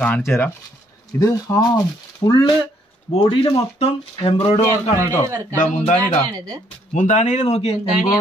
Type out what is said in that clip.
കാണിച്ചു തരാം. ഇത് ഫുള്ള് ബോഡിയിൽ മൊത്തം എംബ്രോയിഡറി വർക്കാണ് കേട്ടോ. ഇതാ മുന്താണി, ഇതാ മുന്താണിയിൽ നോക്കി.